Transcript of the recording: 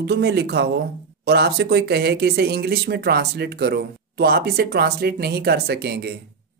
उर्दू में लिखा हो और आपसे कोई कहे कि इसे इंग्लिश में ट्रांसलेट करो तो आप इसे ट्रांसलेट नहीं कर सकेंगे।